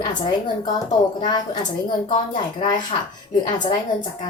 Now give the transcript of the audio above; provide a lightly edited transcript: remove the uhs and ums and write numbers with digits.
อาจจะได้เงินก้อนโตก็ได้ คุณอาจจะได้เงินก้อนใหญ่ก็ได้ค่ะ หรืออาจจะได้เงินจากการ